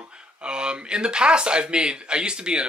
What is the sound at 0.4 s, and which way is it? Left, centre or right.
Speech, right.